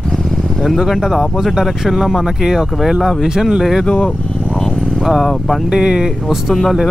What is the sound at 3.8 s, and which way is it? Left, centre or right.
Speech, left.